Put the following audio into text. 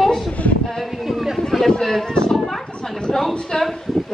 Je hebt de standaard, dat zijn de grootste.